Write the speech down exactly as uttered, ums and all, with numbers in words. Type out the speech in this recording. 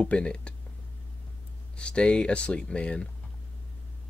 Open it. Stay asleep, man.